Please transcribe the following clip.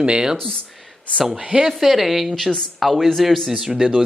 São referentes ao exercício de